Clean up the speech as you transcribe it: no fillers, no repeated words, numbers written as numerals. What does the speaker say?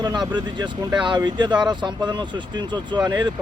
అభివృద్ధి చేసుకుంటే ఆ విద్య ద్వారా సంపదను సృష్టించవచ్చు అనేది.